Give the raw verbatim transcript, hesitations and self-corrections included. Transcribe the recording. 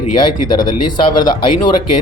ರಿಯಾಯಿತಿ ದರದಲ್ಲಿ ಸಾವಿರದ ಐನೂರಕ್ಕೆ.